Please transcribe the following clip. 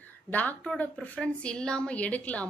டாக்டரோட ப்ரிஃபரன்ஸ் இல்லாமல் எடுக்கலாமா?